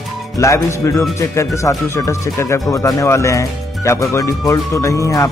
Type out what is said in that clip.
Live इस video में check करके साथियों स्टेटस चेक करके आपको बताने वाले हैं कि आपका कोई डिफॉल्ट तो नहीं है।